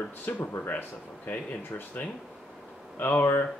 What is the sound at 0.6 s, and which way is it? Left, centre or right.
Speech, left.